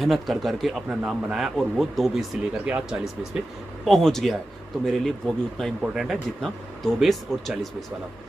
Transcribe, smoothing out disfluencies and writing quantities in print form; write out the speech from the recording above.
मेहनत कर करके अपना नाम बनाया और वो 2 बेस से लेकर के आज 40 बेस पे पहुंच गया है। तो मेरे लिए वो भी उतना इंपॉर्टेंट है जितना 2 बेस और 40 बेस वाला।